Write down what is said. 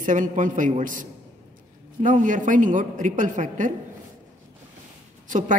7.5 volts. Now we are finding out ripple factor. So